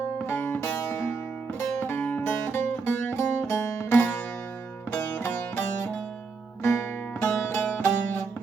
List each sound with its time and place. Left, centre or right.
0.3 s music: left
3.8 s music: left